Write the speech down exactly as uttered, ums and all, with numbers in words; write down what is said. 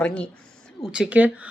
ഉറങ്ങി. ഉച്ചയ്ക്ക്.